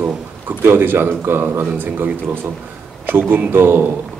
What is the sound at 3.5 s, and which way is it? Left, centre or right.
Speech, right.